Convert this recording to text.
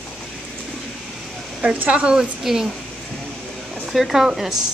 Our Tahoe is getting a clear coat and a